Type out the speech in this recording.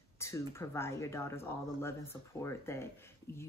To provide your daughters all the love and support that you